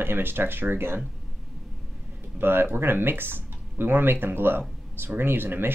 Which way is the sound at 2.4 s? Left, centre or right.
Right.